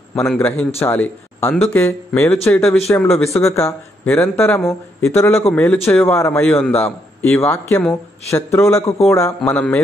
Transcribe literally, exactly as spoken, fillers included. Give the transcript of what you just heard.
మనం గ్రహించాలి. అందుకే మేలు చేయుట విషయంలో విసుగక నిరంతరము ఇతరులకు మేలు చేయువారమై ఉందాం. ఈ వాక్యము శత్రువులకు కూడా మనం మేలు.